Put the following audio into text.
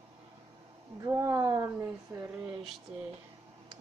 Doamne ferește!